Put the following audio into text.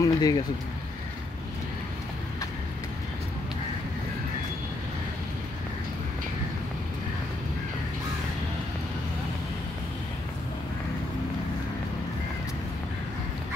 সামনে দিয়ে গেছে।